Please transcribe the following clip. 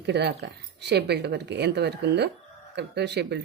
ఇక్కడ దాకా shape belt వరకు ఎంతవరకు ఉందో కరెక్ట్గా షేప్ బెల్ట్.